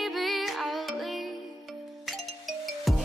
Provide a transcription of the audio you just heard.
Maybe I'll leave.